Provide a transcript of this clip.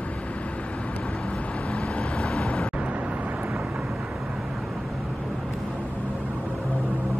(no speech)